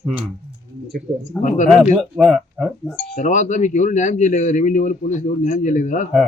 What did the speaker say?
చెప్పు. తర్వాత మీకు ఎవరు న్యాయం చేయలేదు, రెవెన్యూ వాళ్ళు, పోలీసులు ఎవరు న్యాయం చేయలేదు కదా?